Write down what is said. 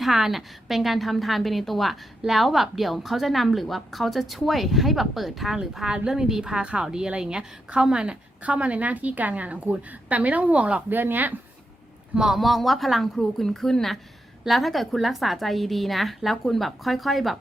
ทานเนี่ยเป็นการทำทานไปในตัว แล้วแบบเดี๋ยวเขาจะนำหรือว่าเขาจะช่วยให้แบบเปิดทางหรือพาเรื่องดีๆพาข่าวดีอะไรอย่างเงี้ยเข้ามาเนี่ยเข้ามาในหน้าที่การงานของคุณ แต่ไม่ต้องห่วงหรอกเดือนเนี้ย หมอมองว่าพลังครูคุณขึ้นนะ แล้วถ้าเกิดคุณรักษาใจดีๆนะ แล้วคุณแบบค่อยๆแบบ